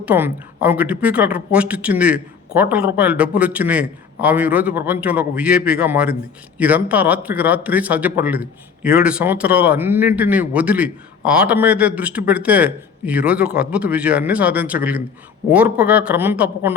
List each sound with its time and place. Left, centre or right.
0.0 s a man's voice: centre